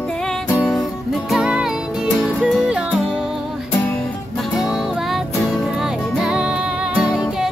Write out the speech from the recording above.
迎えに行くよ。魔法は使えないけ。